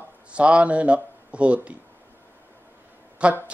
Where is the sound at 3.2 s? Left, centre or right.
Centre.